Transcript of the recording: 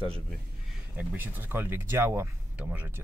Żeby jakby się cokolwiek działo, to możecie.